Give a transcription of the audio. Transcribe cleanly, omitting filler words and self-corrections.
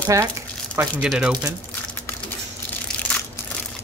Pack, if I can get it open.